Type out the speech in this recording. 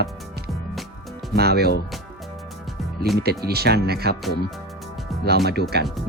Marvel Limited Edition นะครับผม เรามาดูกัน